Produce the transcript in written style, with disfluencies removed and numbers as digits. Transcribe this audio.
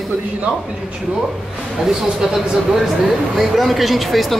Original que a gente tirou, ali são os catalisadores dele. Lembrando que a gente fez também.